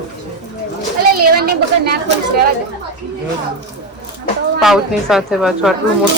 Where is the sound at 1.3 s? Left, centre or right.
Right.